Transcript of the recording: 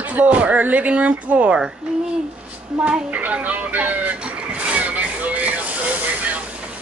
Floor or living room floor. You mean my